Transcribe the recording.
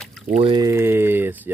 Wis.